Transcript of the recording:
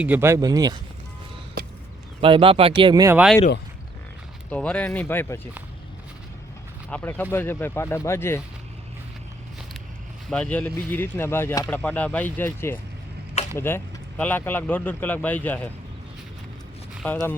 ગયો ભાઈ બન્યા. ભાઈ બાપા કે મેં વાયરો તો વરે નહીં ભાઈ. પછી આપણે ખબર છે ભાઈ, પાડા બાજે બાજે એટલે બીજી રીતના બાજે. આપણા પાડા બાઈ જાય છે બધા, કલાક કલાક, દોઢ દોઢ કલાક બાઈ જાય.